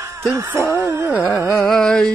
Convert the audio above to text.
Quem faz.